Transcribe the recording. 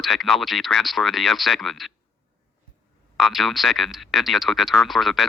Technology transfer in the F segment. On June 2nd, India took a turn for the better.